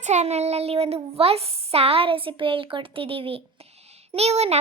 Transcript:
ಚಾನಲ್ನಲ್ಲಿ ಒಂದು ಹೊಸ ರೆಸಿಪಿ ಹೇಳ್ಕೊಡ್ತಿದ್ದೀವಿ. ನೀವು.